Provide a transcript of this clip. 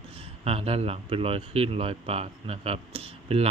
ด้านหลังเป็นรอยขึ้นรอยปาดนะครับ เป็นหลัง